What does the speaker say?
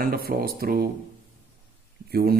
Current flows through.